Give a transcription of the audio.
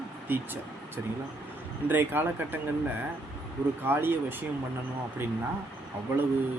தீட்சை. சரிங்களா? இன்றைய காலகட்டங்களில் ஒரு காளியை விஷயம் பண்ணணும் அப்படின்னா அவ்வளவு.